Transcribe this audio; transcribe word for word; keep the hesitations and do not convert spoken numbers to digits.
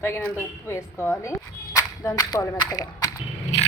తగినంత ఉప్పు వేసుకోవాలి. దంచుకోవాలి మెత్తగా.